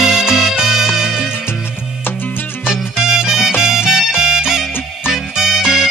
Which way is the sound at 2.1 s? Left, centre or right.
Left.